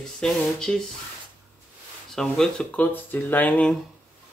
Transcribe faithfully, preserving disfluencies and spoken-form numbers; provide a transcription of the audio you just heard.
sixteen inches. So I'm going to cut the lining.